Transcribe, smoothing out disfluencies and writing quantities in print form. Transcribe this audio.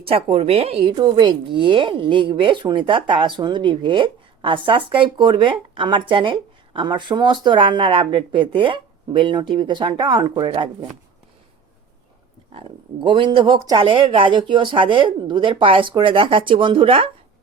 ইচ্ছা করবে ইউটিউবে গিয়ে লিখবে সুনিতা তারাসুন্দরী ভেজ আর সাবস্ক্রাইব করবে আমার চ্যানেল। আমার সমস্ত রান্নার আপডেট পেতে বেল নোটিফিকেশানটা অন করে রাখবে। আর গোবিন্দভোগ চালের রাজকীয় স্বাদের দুধের পায়েস করে দেখাচ্ছি বন্ধুরা।